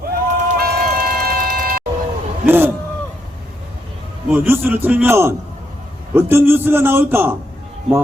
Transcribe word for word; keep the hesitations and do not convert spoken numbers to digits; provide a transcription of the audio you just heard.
네. 뭐 뉴스를 틀면 어떤 뉴스가 나올까? 뭐.